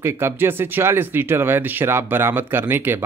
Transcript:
के कब्जे से 46 लीटर अवैध शराब बरामद करने के।